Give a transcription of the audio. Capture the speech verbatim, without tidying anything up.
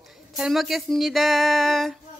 잘 먹겠습니다.